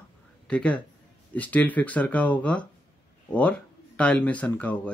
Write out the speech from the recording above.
ठीक है, steel fixer का होगा और टाइल मेसन का होगा।